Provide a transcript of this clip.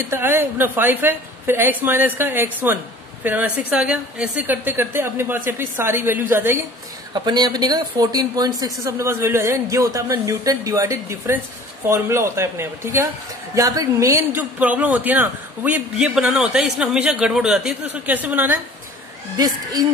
कितना है अपना 5 है, फिर x minus का x1, फिर हमारा 6 आ गया। ऐसे करते करते अपने पास यहाँ पे सारी वैल्यूज आ जाएगी। अपने यहाँ पे देखा 14.6 अपने पास वैल्यू आ जाएगी। ये होता है अपना Newton divided difference formula होता है अपने यहाँ पे, ठीक है। यहाँ पे मेन जो प्रॉब्लम होती है ना वो ये बनाना होता है, इसमें हमेशा गड़बड़ हो जाती है। तो इसको कैसे बनाना है, डिस्क इन।